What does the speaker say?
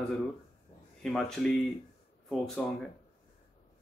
ज़रूर। Himachali folk song है।